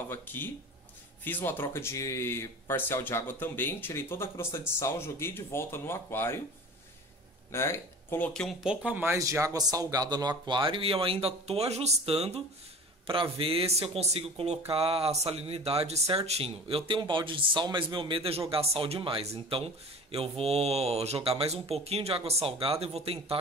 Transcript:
Aqui, fiz uma troca de parcial de água também, tirei toda a crosta de sal, joguei de volta no aquário, né? Coloquei um pouco a mais de água salgada no aquário e eu ainda tô ajustando para ver se eu consigo colocar a salinidade certinho. Eu tenho um balde de sal, mas meu medo é jogar sal demais. Então eu vou jogar mais um pouquinho de água salgada e vou tentar